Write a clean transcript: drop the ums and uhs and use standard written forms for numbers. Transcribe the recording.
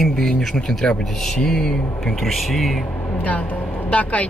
Nici nu te întreabă de ce, pentru ce. Da, da, da. Dacă ai